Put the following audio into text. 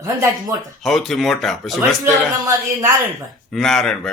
હંધાથી મોટા. સૌથી મોટા. પછી વસ્તેરા? વચલો નંબર એ નારાયણભાઈ. નારાયણભાઈ.